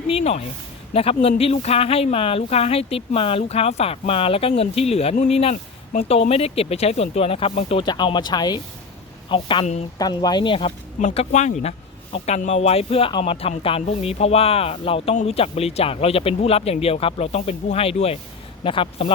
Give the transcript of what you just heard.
นี่หน่อยนะครับ เงินที่ลูกค้าให้มาลูกค้าให้ทิปมาลูกค้าฝากมาแล้วก็เงินที่เหลือนู่นนี่นั่นบางโตไม่ได้เก็บไปใช้ส่วนตัวนะครับ บางโตจะเอามาใช้ เอากันไว้เนี่ยครับมันก็กว้างอยู่นะ เอากันมาไว้เพื่อเอามาทำการพวกนี้ เพราะว่าเราต้องรู้จักบริจาคเราจะเป็นผู้รับอย่างเดียวครับ เราต้องเป็นผู้ให้ด้วยนะครับสำหรับ